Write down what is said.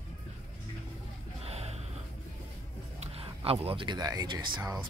I would love to get that AJ Styles.